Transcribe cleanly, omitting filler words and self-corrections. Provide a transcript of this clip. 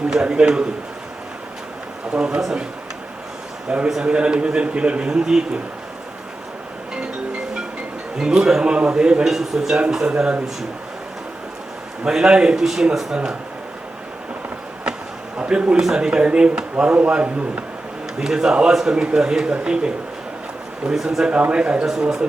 तुमचे अधिकारी होते, आपण होता ना सर, त्यावेळेस आम्ही त्यांना निवेदन केलं, विनंतीही केलं. हिंदू धर्मामध्ये गणेश उत्सवाच्या विसर्जना दिवशी महिला LPC नसताना आपले पोलीस अधिकाऱ्यांनी वारंवार घेऊन डीजेचा आवाज कमी कर, हे कर. ठीक आहे, पोलिसांचं काम आहे कायदा सुव्यवस्था.